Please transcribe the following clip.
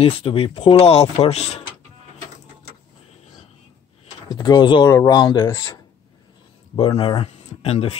Needs to be pulled off first. It goes all around this burner and the